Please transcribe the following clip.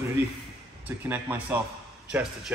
To connect myself chest to chest.